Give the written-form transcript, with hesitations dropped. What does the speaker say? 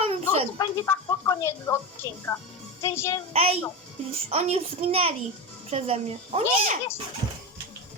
No to będzie tak pod koniec odcinka. W sensie. Ej, No. oni już zginęli przeze mnie. O nie! Jeszcze.